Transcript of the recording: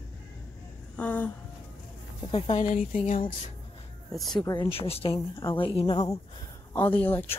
If I find anything else that's super interesting, I'll let you know. All the electronics.